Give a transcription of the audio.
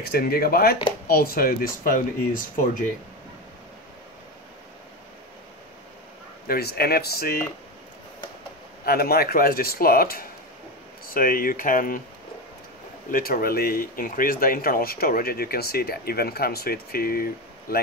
16 gigabyte. Also, this phone is 4G. There is NFC and a micro SD slot, so you can literally increase the internal storage. As you can see, that even comes with few